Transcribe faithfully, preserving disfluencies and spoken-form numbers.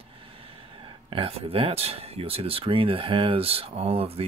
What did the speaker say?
After that, you'll see the screen that has all of the